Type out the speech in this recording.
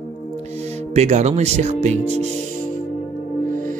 Pegarão nas serpentes.